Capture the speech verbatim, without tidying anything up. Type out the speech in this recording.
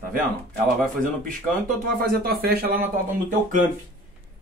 Tá vendo? Ela vai fazendo piscando, então tu vai fazer a tua festa lá na tua, no teu camp.